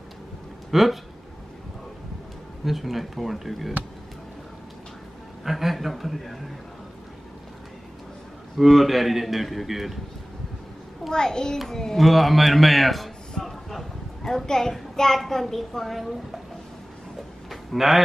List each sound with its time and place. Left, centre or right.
0.7 s speech: centre
2.6 s a man's voice: centre
5.4 s a man's voice: centre
8.5 s a man's voice: centre
11.1 s a child's voice: centre
17.5 s a sound: centre